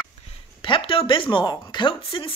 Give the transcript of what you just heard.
Pepto-Bismol coats and